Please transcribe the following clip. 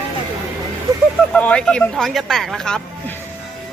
โอ้ยอิ่มท้องจะแตกแล้วครับ